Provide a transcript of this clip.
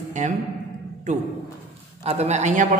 M2. આ તમે અહીંયા પણ.